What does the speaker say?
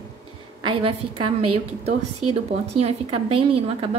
Aí vai ficar meio que torcido o pontinho, vai ficar bem lindo, um acabamento.